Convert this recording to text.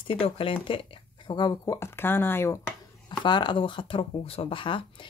Sidoo kaleente xogaa way ku adkaanayo, afaar adagoo khatar kugu soo baxaa.